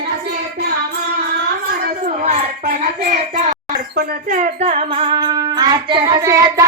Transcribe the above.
చేద్దామా, మనసు అర్పణ చేద్దాం. అర్పణ చేద్దామా. అర్చన చేద్దాం.